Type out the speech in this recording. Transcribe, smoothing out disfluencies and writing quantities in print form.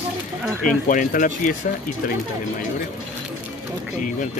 En 40 la pieza y 30 de mayoreo. Okay. Y bueno,